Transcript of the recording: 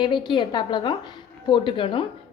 தேவைக்கு ஏற்றாப்புல தான் போட்டுக்கணும்.